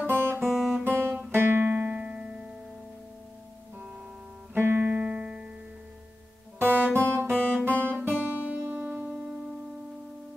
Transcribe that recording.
(no speech)